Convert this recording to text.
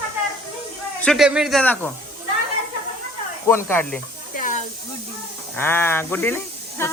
सुट्या मिळते दाखव. कोण काढले? हा, गुड्डीने.